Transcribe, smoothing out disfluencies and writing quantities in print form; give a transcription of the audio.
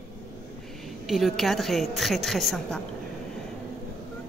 Et le cadre est très très sympa.